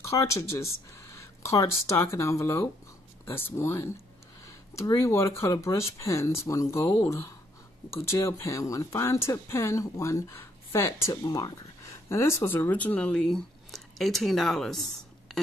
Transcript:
Cartridges, cardstock and envelope. That's one. 3 watercolor brush pens, 1 gold gel pen, 1 fine tip pen, 1 fat tip marker. Now this was originally $18.